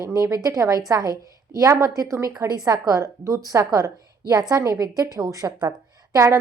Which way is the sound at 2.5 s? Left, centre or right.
Right.